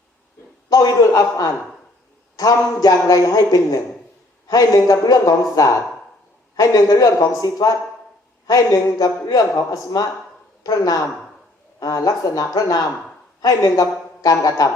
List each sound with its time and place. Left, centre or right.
0.7 s a man's voice: left
13.6 s speech: left
14.2 s a man's voice: left